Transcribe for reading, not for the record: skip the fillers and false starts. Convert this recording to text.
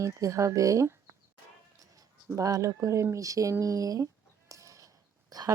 নিতে হবে। ভালো করে মিশিয়ে নিয়ে।